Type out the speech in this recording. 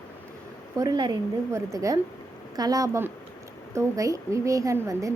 பொருளறிந்து பொறுத்துக. கலாபம் தோகை, விவேகன் வந்து.